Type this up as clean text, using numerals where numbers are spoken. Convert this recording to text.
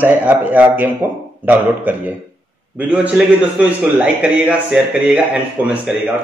चाहे आप गेम को डाउनलोड करिए। वीडियो अच्छी लगी दोस्तों इसको लाइक करिएगा, शेयर करिएगा एंड कमेंट्स करिएगा।